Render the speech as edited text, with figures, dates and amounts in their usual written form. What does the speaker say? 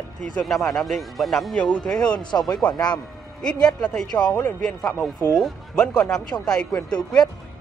Thì Dược Nam Hà Nam Định vẫn nắm nhiều ưu thế hơn so với Quảng Nam. Ít nhất là thầy trò huấn luyện viên Phạm Hồng Phú vẫn còn nắm trong tay quyền tự quyết.